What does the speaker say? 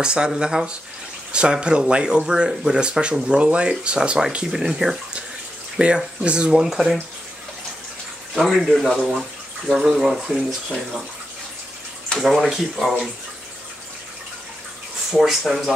Side of the house. So I put a light over it with a special grow light, so that's why I keep it in here. But yeah, this is one cutting. I'm going to do another one because I really want to clean this plant up. Because I want to keep 4 stems.